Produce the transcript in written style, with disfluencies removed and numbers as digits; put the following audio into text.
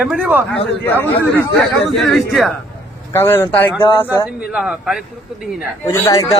কাগজের তারিখ দেওয়া আছে, ওই যে তারিখ দেওয়া।